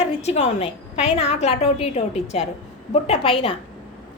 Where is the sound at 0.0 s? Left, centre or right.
Left.